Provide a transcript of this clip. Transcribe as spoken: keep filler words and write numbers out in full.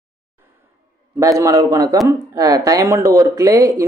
Batch மாணவர்களுக்கு வணக்கம். Time and ஒர்க்லே.